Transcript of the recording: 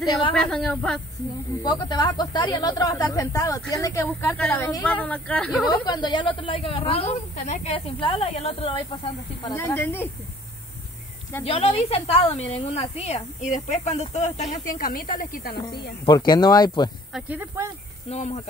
Te vas un poco te vas a acostar y el otro va a estar sentado. Tiene que buscarte la vejiga. Y vos cuando ya el otro lo haya agarrado, tenés que desinflarla y el otro lo va a ir pasando así para atrás. ¿Ya entendiste? Yo lo vi sentado, miren, en una silla. Y después cuando todos están así en camita, les quitan la silla. ¿Por qué no hay, pues? Aquí se puede. No vamos a